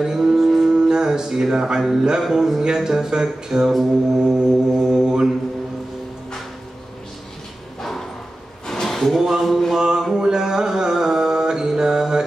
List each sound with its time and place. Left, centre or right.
0.0 s music: centre
0.7 s music: centre
1.5 s speech: centre
4.2 s music: right
4.7 s mantra: centre
7.8 s bow-wow: centre
8.6 s a sound: centre
9.2 s a sound: centre
9.8 s mantra: centre